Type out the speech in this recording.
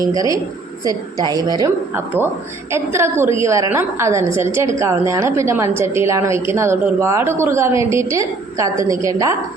മീൻകറി സെറ്റായി വരും. അപ്പോൾ എത്ര കുറുകി വരണം അതനുസരിച്ച് എടുക്കാവുന്നതാണ്. പിന്നെ മൺചട്ടിയിലാണ് വയ്ക്കുന്നത്, അതുകൊണ്ട് ഒരുപാട് കുറുകാൻ വേണ്ടിയിട്ട് കാത്തു നിൽക്കേണ്ട.